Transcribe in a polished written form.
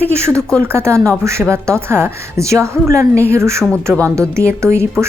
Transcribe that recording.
থেকে শুধু কলকাতা নভসেবা তথা জওহরলাল নেহেরু সমুদ্র বন্দর দিয়ে তৈরি।